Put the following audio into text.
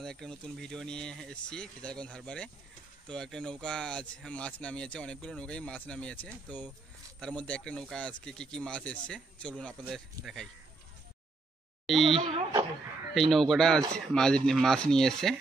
একটা নতুন ভিডিও নিয়ে এসেছি ফ্রেজারগঞ্জ হারবারে। তো একটা নৌকা আজ মাছ নামিয়েছে, অনেকগুলো নৌকাই মাছ নামিয়েছে। তো তার মধ্যে একটা নৌকা আজকে কি কি মাছ এসছে চলুন আপনাদের দেখাই। এই নৌকাটা আজ মাছ নিয়ে এসছে।